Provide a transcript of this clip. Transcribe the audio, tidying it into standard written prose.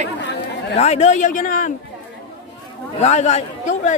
Rồi đưa vô cho nó. Rồi rồi chú.